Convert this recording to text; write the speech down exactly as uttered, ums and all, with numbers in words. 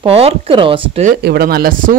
Pork roast ഇവിടെ നല്ല.